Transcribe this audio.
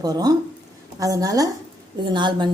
போகிறோம். அதனால் இது 4 மணி.